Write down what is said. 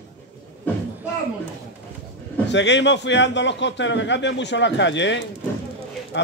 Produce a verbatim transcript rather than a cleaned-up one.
Seguimos fiando a los costeros, que cambian mucho las calles, ¿eh?